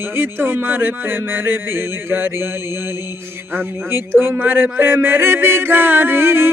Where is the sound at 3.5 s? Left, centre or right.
Right.